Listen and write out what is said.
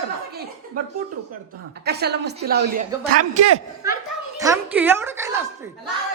बरं, फोटो काढतो हा. कशाला मस्ती लावली अगं? थांब की, थांब की, एवढं काय लाजतंय?